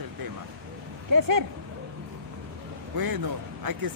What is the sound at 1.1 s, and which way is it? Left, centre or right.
Speech, right.